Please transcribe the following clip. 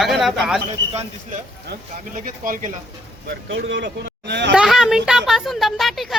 आम्हाला दुकान दिसलं तर आम्ही लगेच कॉल केला. बरं, कौडगावला कोण? 10 मिनिटापासून दमदाटी.